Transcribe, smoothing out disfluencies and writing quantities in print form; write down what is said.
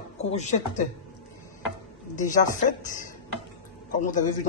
Courgette déjà faite, comme vous avez vu.